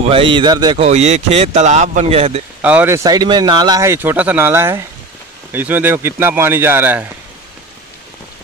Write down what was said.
भाई इधर देखो, ये खेत तालाब बन गया है और इस साइड में नाला है, ये छोटा सा नाला है, इसमें देखो कितना पानी जा रहा है।